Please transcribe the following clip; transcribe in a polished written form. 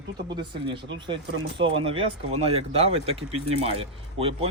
Тут буде сильніше. Тут стоїть примусова нав'язка, вона як давить, так і піднімає. У японців